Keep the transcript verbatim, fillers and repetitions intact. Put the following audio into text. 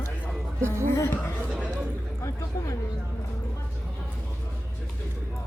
아니, 조금만.